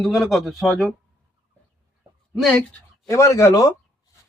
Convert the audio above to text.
দুগুণে কত? ছজন। নেক্সট, এবার গেল।